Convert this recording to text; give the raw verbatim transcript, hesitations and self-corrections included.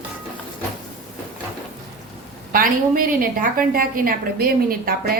પાણી ઉમેરીને ઢાંકણ ઢાંકીને આપણે બે મિનિટ આપણે.